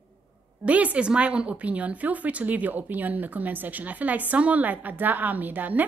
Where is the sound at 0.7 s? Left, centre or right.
Right.